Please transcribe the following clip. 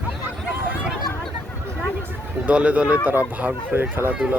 দলে দলে তারা ভাগ হয়ে খেলাধুলা।